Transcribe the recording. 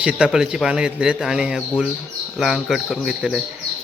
सीताफळाची पानं घेतलेली आहेत आणि ह्या गुल लहान कट करून घेतलेलं आहे.